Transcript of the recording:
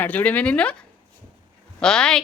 చూడమే నిన్ను. ఓయ్.